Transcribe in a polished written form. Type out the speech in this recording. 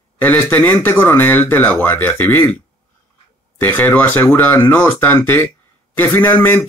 el exteniente coronel de la Guardia Civil. Tejero asegura, no obstante, que finalmente